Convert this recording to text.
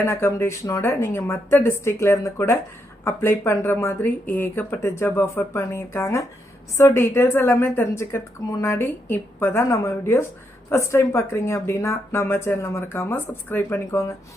அக்கமடேஷனோட நீங்கள் மற்ற டிஸ்ட்ரிக்ட்ல இருந்து கூட அப்ளை பண்ணுற மாதிரி ஏகப்பட்ட ஜாப் ஆஃபர் பண்ணியிருக்காங்க. ஸோ டீட்டெயில்ஸ் எல்லாமே தெரிஞ்சுக்கிறதுக்கு முன்னாடி இப்போ தான் நம்ம videos first time பார்க்குறீங்க அப்படின்னா நம்ம சேனலை மறக்காமல் சப்ஸ்கிரைப் பண்ணிக்கோங்க.